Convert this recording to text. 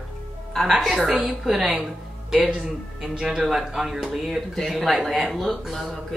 I can see you putting Edges and Ginger like on your lid because you like that look. Love a good.